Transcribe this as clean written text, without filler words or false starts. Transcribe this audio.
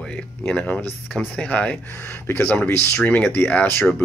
You know, just come say hi, because I'm going to be streaming at the Astro.